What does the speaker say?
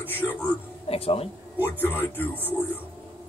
Shepard. Thanks, homie. What can I do for you?